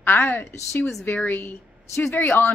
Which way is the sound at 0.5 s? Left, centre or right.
Left.